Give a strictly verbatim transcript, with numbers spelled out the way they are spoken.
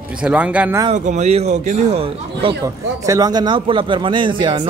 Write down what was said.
Se lo han ganado, como dijo, ¿quién dijo? Coco. Se lo han ganado por la permanencia, ¿no?